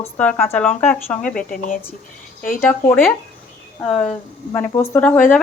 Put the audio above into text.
পোস্ত আর কাঁচা লঙ্কা একসঙ্গে বেটে নিয়েছি। এইটা করে মানে পোস্তটা হয়ে যাবে।